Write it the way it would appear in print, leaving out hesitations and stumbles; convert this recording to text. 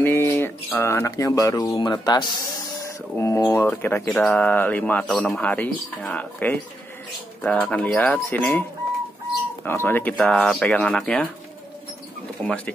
Ini anaknya baru menetas, umur kira-kira 5 atau 6 hari. Ya, oke. Kita akan lihat sini. Langsung aja kita pegang anaknya untuk memastikan.